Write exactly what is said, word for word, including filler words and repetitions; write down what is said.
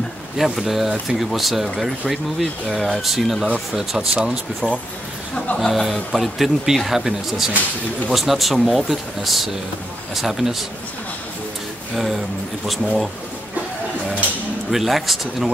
Yeah, but uh, I think it was a very great movie. Uh, I've seen a lot of uh, Todd Solondz before, uh, but it didn't beat Happiness, I think. It, it was not so morbid as, uh, as Happiness. Um, it was more uh, relaxed in a way.